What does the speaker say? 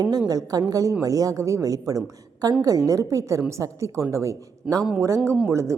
எண்ணங்கள் கண்களின் வழியாகவே வெளிப்படும். கண்கள் நெருப்பை தரும் சக்தி கொண்டவை. நாம் உறங்கும் பொழுது.